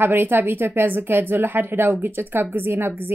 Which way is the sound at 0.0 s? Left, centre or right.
Right.